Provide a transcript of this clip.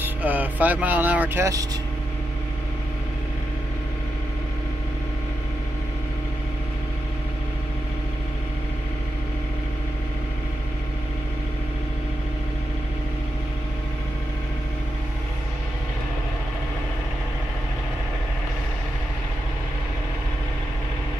5 mile an hour test.